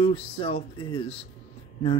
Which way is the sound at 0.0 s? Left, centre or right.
Left.